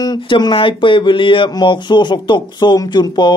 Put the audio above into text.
ចំណាយពេលវេលាមកសួរសុខទុក្ខ។ សូមជូនពរ។